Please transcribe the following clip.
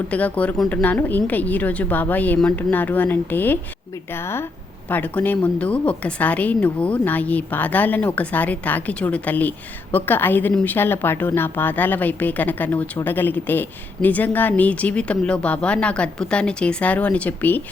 పూర్తిగా కోరుకుంటున్నాను. ఇంకా ఈరోజు బాబా ఏమంటున్నారు అనంటే, బిడ్డ పడుకునే ముందు ఒక్కసారి నువ్వు నా ఈ పాదాలను ఒకసారి తాకి చూడు తల్లి. ఒక్క 5 నిమిషాల పాటు నా పాదాల వైపే కనుక నువ్వు చూడగలిగితే నిజంగా నీ జీవితంలో బాబా నాకు అద్భుతాన్ని చేశారు అని చెప్పి.